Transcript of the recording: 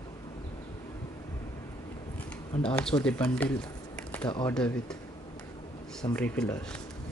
And also they bundle the order with some refillers.